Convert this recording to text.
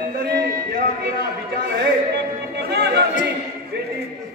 सुंदरी, यह मेरा विचार है। बेटी।